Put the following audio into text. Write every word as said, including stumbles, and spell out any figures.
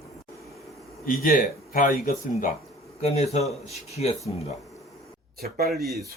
이제 다 익었습니다. 꺼내서 식히겠습니다. 재빨리.